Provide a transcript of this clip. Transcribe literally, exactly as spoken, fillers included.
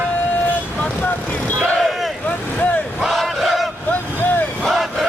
माता की जय! वंदे मातरम! वंदे.